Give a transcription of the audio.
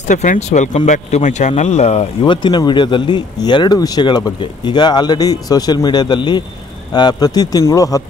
ನಮಸ್ತೆ friends, welcome back to my channel. ಇವತ್ತಿನ ವಿಡಿಯೋದಲ್ಲಿ ಎರಡು ವಿಷಯಗಳ ಬಗ್ಗೆ, ಈಗ ಆಲ್ರೆಡಿ ಸೋಷಿಯಲ್ ಮೀಡಿಯಾದಲ್ಲಿ ಪ್ರತಿ ತಿಂಗಳು 10